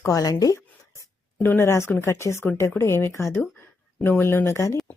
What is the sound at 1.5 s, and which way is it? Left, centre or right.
Speech, left.